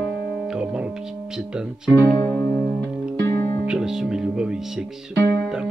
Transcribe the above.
Kao malo psetance. Učile su me ljubavi i seksu. Tako.